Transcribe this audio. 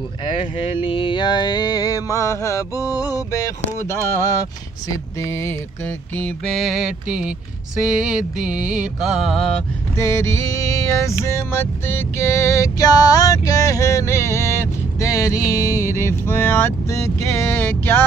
अहलिया महबूब खुदा, सिद्दीक की बेटी सिद्दीक़ा, तेरी अज़मत के क्या कहने, तेरी रिफ़अत के क्या।